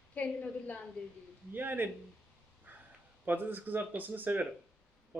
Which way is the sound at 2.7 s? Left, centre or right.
Right.